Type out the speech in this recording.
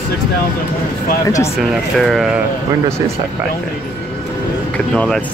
Interesting enough, their windows is like back there. Look at all that.